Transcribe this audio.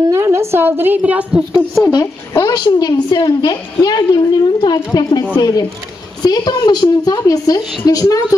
Saldırıyı biraz püskürtse de Ocean gemisi önde, diğer gemiler onu takip etmekteydi. Seyit Onbaşı'nın tabyası düşman.